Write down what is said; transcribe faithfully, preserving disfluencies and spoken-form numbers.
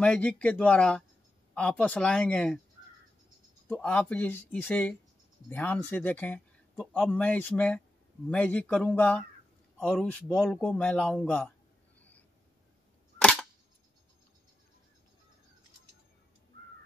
Magic के द्वारा वापस लाएंगे। तो आप इस, इसे ध्यान से देखें। तो अब मैं इसमें मैजिक करूंगा और उस बॉल को मैं लाऊंगा।